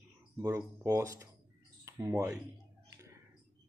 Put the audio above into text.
Brooke Post, Mumbai.